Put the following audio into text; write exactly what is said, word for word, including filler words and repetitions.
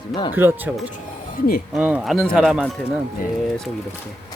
그렇죠, 그렇죠. 꾸준히. 어, 아는 사람한테는 네. 계속 이렇게.